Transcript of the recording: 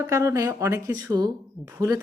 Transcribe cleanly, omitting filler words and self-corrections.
কারণে অনেক কিছু ভুলে।